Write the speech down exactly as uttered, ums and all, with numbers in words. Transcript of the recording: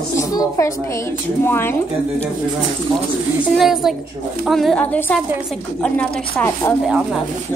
This is the first page, one. And there's like, on the other side, there's like another side of it on the